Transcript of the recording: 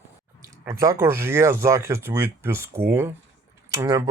Також є захист від піску. Не.